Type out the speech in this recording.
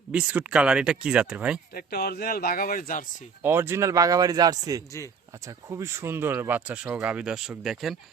Biscuit colour, এটা কি জাতের ভাই? একটা অরিজিনাল বাঘাবাড়ি জার্সি। Original বাঘাবাড়ি jersey. জি। আচ্ছা, খুবই সুন্দর বাচ্চা সহ গাভী দর্শক দেখেন।